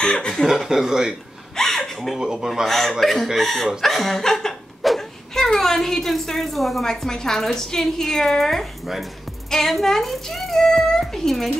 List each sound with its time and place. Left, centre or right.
0.0 s chuckle: centre
0.5 s speech: centre
1.6 s a sound: centre
2.4 s a child's voice: centre